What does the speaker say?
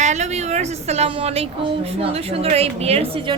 Hello viewers, আসসালামু আলাইকুম। সুন্দর সুন্দর এই বিয়ের সিজন।